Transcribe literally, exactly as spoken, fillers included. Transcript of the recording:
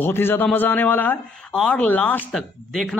बहुत ही ज़्यादा मज़ा आने वाला है और लास्ट तक देखना।